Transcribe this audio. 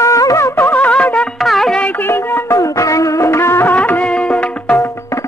போட அழகிய கண்ணாலே.